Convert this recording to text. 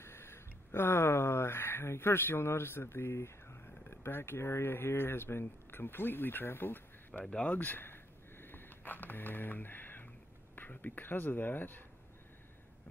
Of course, you'll notice that the back area here has been completely trampled by dogs, and because of that, I'm